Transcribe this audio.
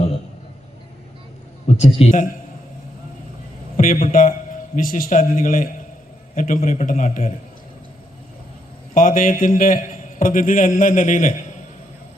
ഉച്ചയ്ക്ക്. പ്രിയപ്പെട്ട വിശിഷ്ടാതിഥികളെ, ഏറ്റവും പ്രിയപ്പെട്ട നാട്ടുകാർ, പാതയത്തിന്റെ പ്രതിനിധി എന്ന നിലയിൽ.